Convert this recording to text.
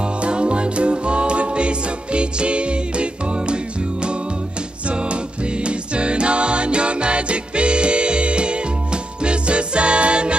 Someone to hold would be so peachy before we're too old. So please turn on your magic beam, Mr. Sandman.